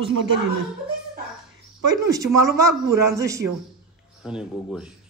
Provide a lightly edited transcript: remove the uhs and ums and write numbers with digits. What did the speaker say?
Mădălină. Păi nu știu, m-a luat gura, am zis și eu. Fă-ne gogoși.